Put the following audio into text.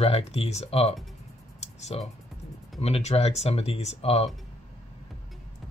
Drag these up. So I'm going to drag some of these up.